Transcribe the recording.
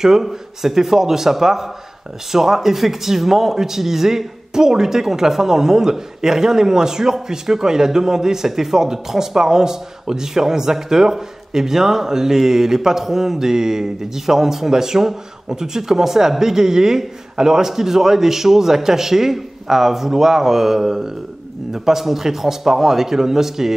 Que cet effort de sa part sera effectivement utilisé pour lutter contre la faim dans le monde. Et rien n'est moins sûr, puisque quand il a demandé cet effort de transparence aux différents acteurs, eh bien, les patrons des différentes fondations ont tout de suite commencé à bégayer. Alors, est-ce qu'ils auraient des choses à cacher, à vouloir ne pas se montrer transparent avec Elon Musk?